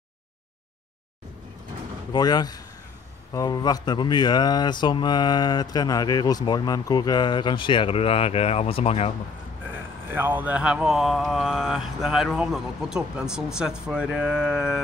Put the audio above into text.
Roger, du har vært med på mye som trener i Rosenborg, men hvor rangerer du det her avansementet her? Ja, det her havna nok på toppen sånn sett, for.